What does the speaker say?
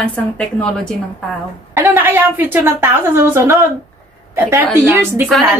Ang technology ng tao. Ano na kaya ang future ng tao sa susunod? 30 years, di ko na.